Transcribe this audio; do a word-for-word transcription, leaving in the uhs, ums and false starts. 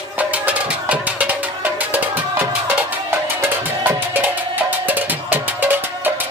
(no speech)